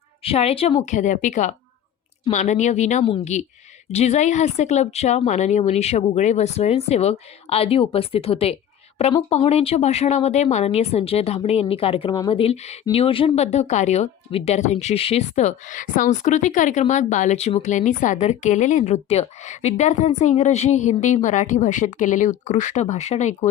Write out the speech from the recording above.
शाळेच्या मुख्याध्यापिका माननीय वीना मुंगी, जिजाई हास्य क्लबच्या माननीय मनीषा गुगळे व स्वयंसेवक आदी उपस्थित होते. प्रमुख पाहुण्यांच्या भाषणामध्ये माननीय संजय धामणे यांनी कार्यक्रमामधील नियोजनबद्ध कार्य, विद्यार्थ्यांची शिस्त, सांस्कृतिक कार्यक्रमात बालचिमुकल्यांनी सादर केलेले नृत्य, विद्यार्थ्यांचे इंग्रजी, हिंदी, मराठी भाषेत केलेले उत्कृष्ट भाषण ऐकून.